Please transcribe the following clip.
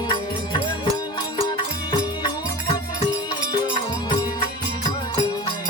એ મનમાંથી ઉપદ્રવ્યો મેલી ભજન.